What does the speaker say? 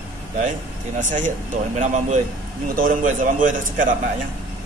Đấy, thì nó sẽ hiện đổi 15:30. Nhưng mà tôi đang 10 giờ 30, tôi sẽ cài đặt lại nhé.